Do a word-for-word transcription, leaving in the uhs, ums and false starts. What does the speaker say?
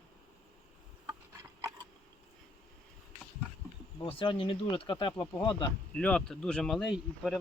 Бо сьогодні не дуже така тепла погода, льот дуже малий і пере.